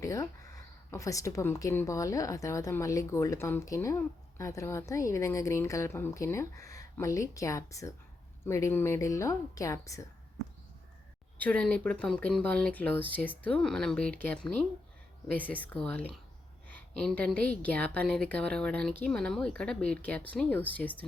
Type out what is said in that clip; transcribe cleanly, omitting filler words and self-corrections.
First pumpkin ball, ఆ తర్వాత మళ్ళీ గోల్డ్ పంప్కిన్, ఆ తర్వాత ఈ విధంగా green colour pumpkin, మళ్ళీ క్యాప్స్, మిడిల్లో క్యాప్స్. చూడండి, ఇప్పుడు పంప్కిన్ బాల్ని క్లోజ్ చేస్తూ మనం బీడ్ క్యాప్ని వేసేసుకోవాలి. ఏంటంటే ఈ గ్యాప్ అనేది కవర్ అవ్వడానికి మనము ఇక్కడ బీడ్ క్యాప్స్ని యూస్ చేస్తున్నాం.